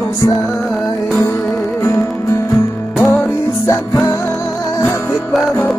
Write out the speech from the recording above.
Sae. Borisan mati.